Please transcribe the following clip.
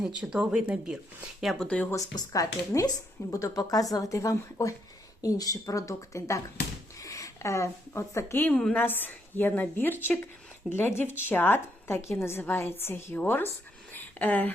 Чудовий набір. Я буду його спускати вниз і буду показувати вам, ой, інші продукти. Так, от такий у нас є набірчик для дівчат, так і називається Girls.